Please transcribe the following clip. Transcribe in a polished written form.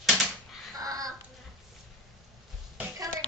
They're colored.